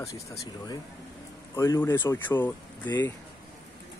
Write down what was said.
Así está Siloé. Hoy lunes 8 de